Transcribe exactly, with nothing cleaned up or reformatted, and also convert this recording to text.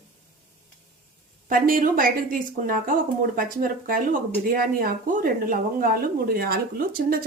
పన్నీరు బయటకు తీసుకున్నాక ఒక మూడు పచ్చిమిరపకాయలు, ఒక బిర్యానీ ఆకు, రెండు లవంగాలు, మూడు యాలకులు చిన్న.